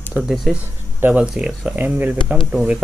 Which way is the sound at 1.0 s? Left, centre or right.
Centre.